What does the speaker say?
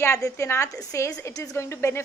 Adityanath says it is going to benefit